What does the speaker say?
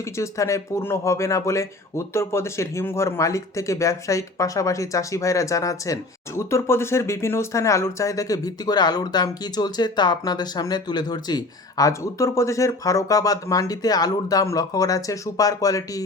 কিছু স্থানে পূর্ণ হবে না বলে উত্তরপ্রদেশের হিমঘর মালিক থেকে ব্যবসায়িক পাশাপাশি চাষি ভাইরা জানাচ্ছেন। উত্তরপ্রদেশের বিভিন্ন স্থানে আলুর চাহিদাকে ভিত্তি করে আলুর দাম কি চলছে তা আপনাদের সামনে তুলে ধরছি। আজ উত্তরপ্রদেশের ফারুখাবাদ মান্ডিতে আলুর দাম লক্ষ্য করা যাচ্ছে সুপার কোয়ালিটি।